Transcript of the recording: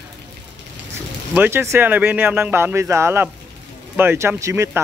Với chiếc xe này bên em đang bán với giá là 798.